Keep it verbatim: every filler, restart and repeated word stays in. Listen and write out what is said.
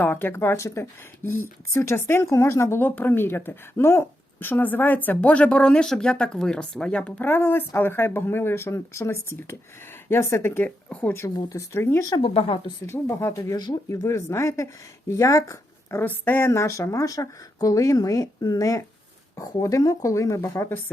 Так, як бачите, і цю частинку можна було проміряти. Ну, що називається, Боже борони, щоб я так виросла. Я поправилась, але хай Бог милує, що, що настільки. Я все-таки хочу бути стройніша, бо багато сиджу, багато в'яжу, і ви знаєте, як росте наша Маша, коли ми не ходимо, коли ми багато сидимо.